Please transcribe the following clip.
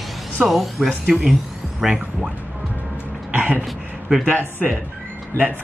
So we are still in rank 1. And with that said, let's